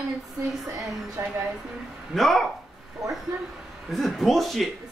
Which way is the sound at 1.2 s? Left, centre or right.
Right.